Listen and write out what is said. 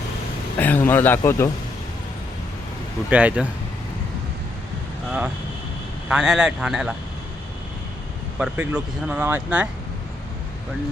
तुम्हाला दाखवतो कुठे आहे तर. ठाण्याला आहे, ठाण्याला. परफेक्ट लोकेशन मला माहीत नाही पण.